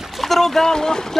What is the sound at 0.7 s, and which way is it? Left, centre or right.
Speech, centre.